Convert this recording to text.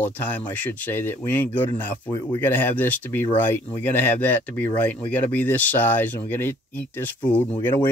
The time, I should say, that we ain't good enough. We got to have this to be right, and we got to have that to be right, and we got to be this size, and we got to eat this food, and we got to weigh